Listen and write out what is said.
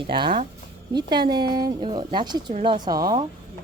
밑단은 요 낚싯줄 넣어서.